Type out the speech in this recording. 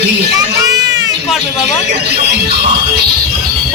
কি করবে বাবা?